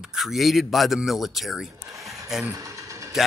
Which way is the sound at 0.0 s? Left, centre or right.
Centre.